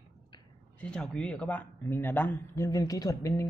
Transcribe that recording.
Xin chào quý vị và các bạn, mình là Đăng, nhân viên kỹ thuật bên.